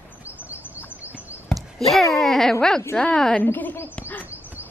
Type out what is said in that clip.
Yeah, well done.